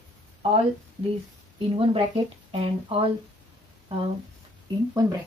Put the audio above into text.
All these in one bracket and all in one bracket.